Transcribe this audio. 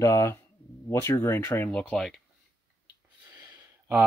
What's your grain train look like?